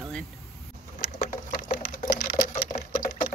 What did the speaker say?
In.